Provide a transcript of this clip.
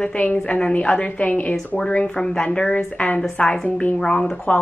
The things, and then the other thing is ordering from vendors and the sizing being wrong, the quality.